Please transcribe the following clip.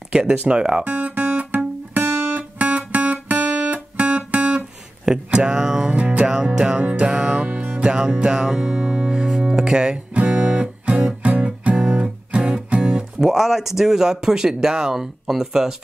Get this note out. So down, down, down, down, down, down. Okay. What I like to do is I push it down on the first